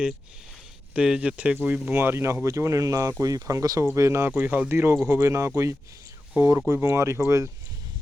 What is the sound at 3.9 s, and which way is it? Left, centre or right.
Speech, right.